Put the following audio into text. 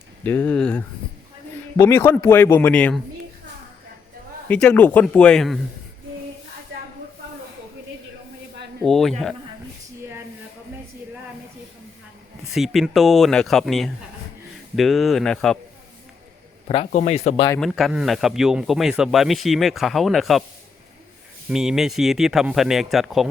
เด้อ บ่มีคนป่วยบ่มื้อนี้ มีค่ะ แต่ว่า มีจักรูปคนป่วย มีพระอาจารย์พุทธเฝ้าหลวงปู่พินิจอยู่โรงพยาบาล โอ้ย อาจารย์มหาวิเชียรแล้วก็แม่ชีล่าแม่ชีคำพันธ์ สีปินโตนะครับนี่ เด้อนะครับ พระก็ไม่สบายเหมือนกันนะครับ โยมก็ไม่สบายไม่ชีแม่ขาวนะครับ มีแม่ชีที่ทำแผนกจัดของ